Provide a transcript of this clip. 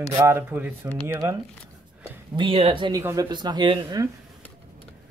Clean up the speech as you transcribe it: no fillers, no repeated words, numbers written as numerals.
Gerade positionieren. Wieder das Handy komplett bis nach hier hinten.